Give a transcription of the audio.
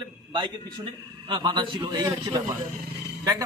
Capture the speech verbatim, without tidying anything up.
বাইকের পিছনে আহ, বাঁধা ছিল। এই হচ্ছে ব্যাপার। ব্যাগটা।